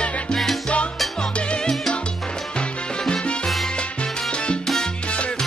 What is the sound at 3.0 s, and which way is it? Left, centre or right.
Salsa music, centre.